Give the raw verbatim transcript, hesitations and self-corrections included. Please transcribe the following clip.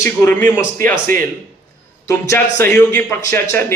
गुरमी मस्ती असेल, तुमच्याच सहयोगी पक्षाच्या.